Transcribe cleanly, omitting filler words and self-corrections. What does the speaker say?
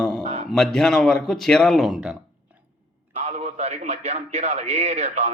మధ్యాహ్నం వరకు చీరాల్లో ఉంటాను. 4వ తారీఖు మధ్యాహ్నం చీరాల ఏ ఏరియా స్వామి?